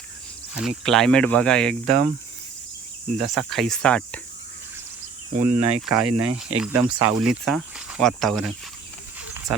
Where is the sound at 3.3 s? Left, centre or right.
Centre.